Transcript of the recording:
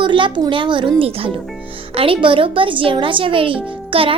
पुण्यावरून निघालो आणि बरोबर जेवणाच्या वेळी कराड.